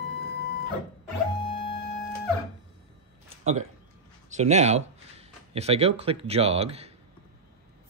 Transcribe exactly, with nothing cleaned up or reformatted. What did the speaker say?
Okay, so now if I go click jog,